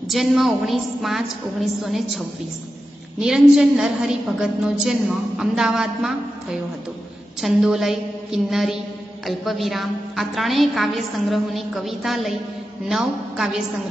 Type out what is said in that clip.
જન્મ 19/5/1926. નિરંજન નરહરિ ભગતનો જન્મ અમદાવાદમાં થયો હતો. છંદોલય, કિન્નરી, અલ્પવિરામ આ ત્રણેય કાવ્ય સંગ્રહોની કવિતા લઈ 9 કાવ્ય સંગ્રહ.